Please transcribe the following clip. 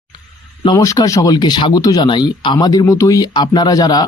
নমস্কার, সকলকে স্বাগত জানাই। আমাদের মতোই আপনারা যারা